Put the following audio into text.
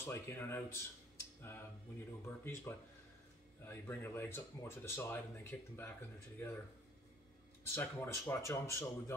Like in and outs when you're doing burpees, but you bring your legs up more to the side and then kick them back under together. Second one is squat jumps. So we've done